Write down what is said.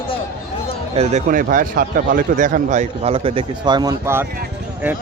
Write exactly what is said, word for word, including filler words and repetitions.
এই দেখুন, এই ভাইয়ের শার্টটা ভালো একটু দেখান ভাই, একটু ভালো করে দেখি। ছয় মন পাট।